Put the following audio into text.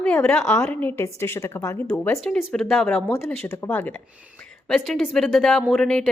ಅವರ ಆರನೇ test ಶತಕವಾಗಿದ್ದು, West Indies ವಿರುದ್ಧ ಅವರ ಮೊದಲ ಶತಕವಾಗಿದೆ. ವೆಸ್ಟ್ ಇಂಡೀಸ್ ವಿರುದ್ಧದ ಮೂರನೇ.